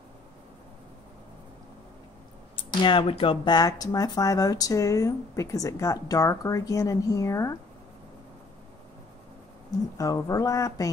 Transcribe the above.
Now I would go back to my 502 because it got darker again in here. And overlapping.